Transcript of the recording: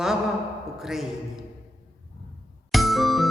Слава Україні!